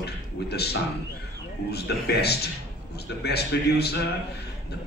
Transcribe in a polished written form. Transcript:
With the son, who's the best producer, the